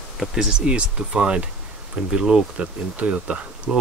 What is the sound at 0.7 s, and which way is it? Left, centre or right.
Speech, right.